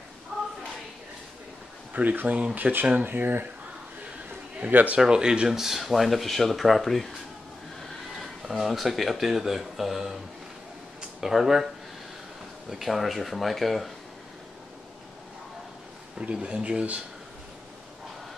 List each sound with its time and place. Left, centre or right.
0.3 s a sound: centre
2.0 s speech: right
4.6 s speech: right
4.9 s speech: centre
8.2 s speech: centre
11.1 s speech: centre
16.2 s speech: centre